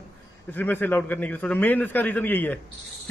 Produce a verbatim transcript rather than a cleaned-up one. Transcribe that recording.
इसलिए मैं sell out करने के लिए सोचा। मेन इसका रीज़न यही है।